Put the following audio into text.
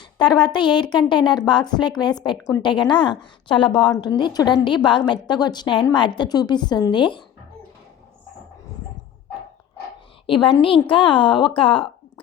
తర్వాత air container బాక్స్లోకి వేసి పెట్టుకుంటే గన చాలా బాగుంటుంది. చూడండి, బాగా మెత్తగా వచ్చినాయని మా అత్త చూపిస్తుంది. ఇవన్నీ ఇంకా ఒక